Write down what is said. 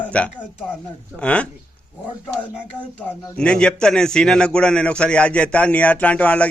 చెప్తా. ఆ? నేను చెప్తా, నేను సీనన్నకు కూడా నేను ఒకసారి యాడ్ చేస్తా. నీ అట్లాంటి వాళ్ళకి.